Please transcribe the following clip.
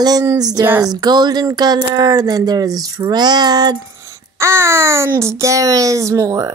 There's golden color, then there is red. And there is more.